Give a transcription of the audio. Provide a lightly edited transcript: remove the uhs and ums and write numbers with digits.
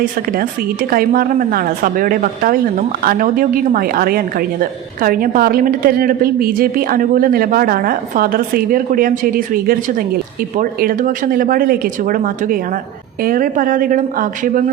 ഐസക്കിന് seat കൈമാറണമെന്നാണ് സഭയുടെ വക്താവിൽ നിന്നും അനൌദ്യോഗികമായി അറിയാൻ കഴിഞ്ഞത്. കഴിഞ്ഞ പാർലമെന്റ് തെരഞ്ഞെടുപ്പിൽ BJP അനുകൂല നിലപാടാണ് ഫാദർ സേവ്യർ കുടിയാംചേരി സ്വീകരിച്ചതെങ്കിൽ ഇപ്പോൾ ഇടതുപക്ഷ നിലപാടിലേക്ക് ചുവടുമാറ്റുകയാണ്. ഏറെ പരാതികളും ആക്ഷേപങ്ങളും.